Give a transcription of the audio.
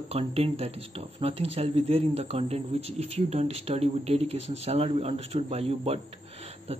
Content that is tough. Nothing shall be there in the content which, if you don't study with dedication, shall not be understood by you, but the